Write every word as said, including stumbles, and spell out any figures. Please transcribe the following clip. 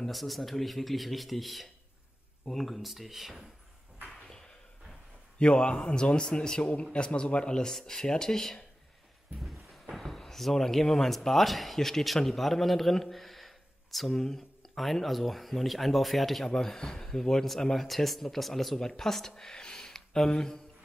Das ist natürlich wirklich richtig ungünstig. Ja, ansonsten ist hier oben erstmal soweit alles fertig. So, dann gehen wir mal ins Bad. Hier steht schon die Badewanne drin. Zum einen, also noch nicht einbaufertig, aber wir wollten es einmal testen, ob das alles soweit passt. Ähm,